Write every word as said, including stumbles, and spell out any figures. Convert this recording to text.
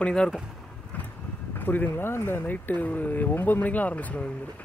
பனி தான் இருக்கும், புரியுதுங்களா? இந்த நைட்டு ஒரு ஒம்பது மணிக்கெலாம் ஆரம்பிச்சிடும் இது.